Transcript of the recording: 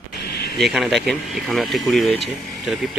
যে এখানে দেখেন, এখানেও একটি কুড়ি রয়েছে, এটা 50।